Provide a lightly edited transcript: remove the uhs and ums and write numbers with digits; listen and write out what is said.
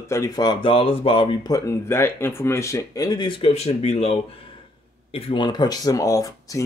$35, but I'll be putting that information in the description below if you want to purchase them off